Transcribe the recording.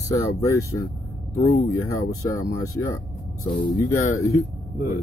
Salvation through Yahawashi Mashiach. So you got Look.